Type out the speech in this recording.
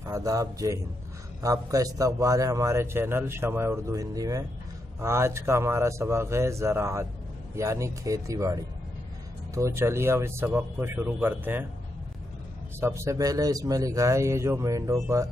आदाब, जय हिंद। आपका इस्तकबाल है हमारे चैनल शमा उर्दू हिंदी में। आज का हमारा सबक है ज़राअत यानी खेती बाड़ी। तो चलिए अब इस सबक को शुरू करते हैं। सबसे पहले इसमें लिखा है, ये जो मेंढों पर।